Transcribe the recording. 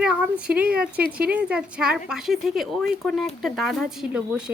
আম ছিঁড়ে যাচ্ছে, ছিঁড়ে যাচ্ছে। আর পাশে থেকে ওই কোণে একটা দাদা ছিল বসে।